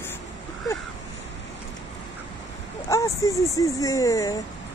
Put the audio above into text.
Ah sizi sizi.